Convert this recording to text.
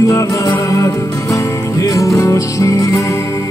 はまだ見てほしい。